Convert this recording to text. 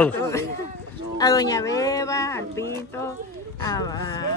A Doña Beba, al Pinto, a